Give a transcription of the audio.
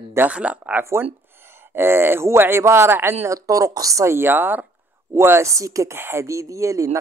الداخلة عفوا، هو عبارة عن طرق السيار وسكك حديدية.